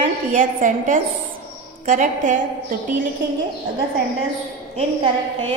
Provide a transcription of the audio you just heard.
या sentence correct है तो टी लिखेंगे, अगर सेंटेंस इनकरेक्ट है।